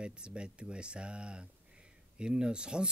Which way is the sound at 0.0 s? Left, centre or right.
Right.